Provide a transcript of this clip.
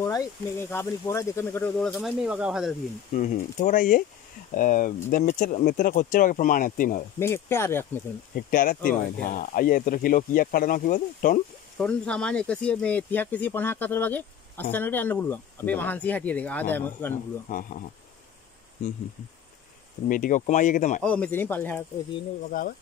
පොහොරයි මේ කාබනික පොහොරයි දෙකම එකට යොදවලා තමයි මේ වගාව හදලා තියෙන්නේ. එතකොට අයියේ දැන් මෙතන කොච්චර වගේ ප්‍රමාණයක් තියෙනවද? මේ හෙක්ටයාරයක් මෙතන. හෙක්ටයාරයක් තියෙනවා. අයියා එතකොට කිලෝ කීයක් කඩනවා කිව්වද? ටොන්? ටොන් සාමාන්‍ය 130ක් 150ක් අතර වගේ අස්වැන්නට යන්න පුළුවන්. අපේ මහන්සිය හැටියට ඒක ආදායම ගන්න පුළුවන්. මේ ටික ඔක්කොම අයියගේ තමයි. ඔව්, මෙතනින් පල්ලෙහාට ඔය තියෙන වගාව.